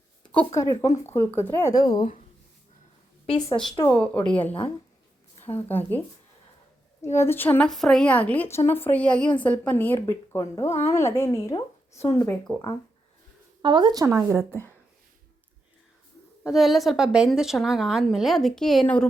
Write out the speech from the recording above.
Cooker ಇಟ್ಕೊಂಡು ಕುಲ್ಕಿದ್ರೆ ಅದು piece ಅಷ್ಟು ಒಡೆಯಲ್ಲ. ಹಾಗಾಗಿ ಈಗ ಅದು ಚೆನ್ನಾಗಿ ಫ್ರೈ ಆಗಲಿ. ಚೆನ್ನಾಗಿ ಫ್ರೈ ಆಗಿ ಒಂದು ಸ್ವಲ್ಪ ನೀರು ಬಿಟ್ಕೊಂಡು ಆಮೇಲೆ ಅದೇ ನೀರು ಸುಂಡಬೇಕು. ಆವಾಗ ಚೆನ್ನಾಗಿರುತ್ತೆ. ಅದು ಎಲ್ಲ ಸ್ವಲ್ಪ ಬೆಂದು ಚೆನ್ನಾಗಿ ಆದಮೇಲೆ ಅದಕ್ಕೆ ನಾವು.